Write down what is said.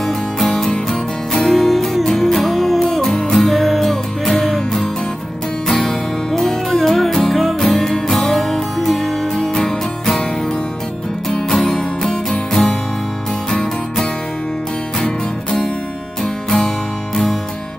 Sweet home Alabama, Lord, I'm coming home to you.